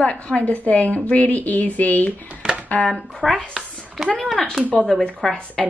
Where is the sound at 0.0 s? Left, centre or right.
Left.